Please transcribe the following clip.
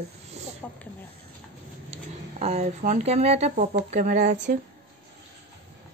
Pop camera. আর front ক্যামেরাটা pop up camera আছে।